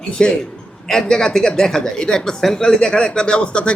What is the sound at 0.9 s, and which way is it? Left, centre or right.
A man's voice, centre.